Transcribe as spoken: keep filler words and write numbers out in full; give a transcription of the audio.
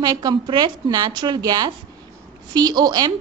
है compressed natural gas, C O M.